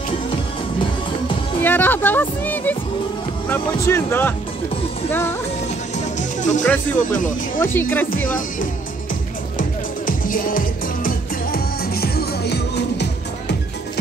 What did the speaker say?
Я рада вас видеть. На почин, да? Да. Чтоб красиво было. Очень красиво.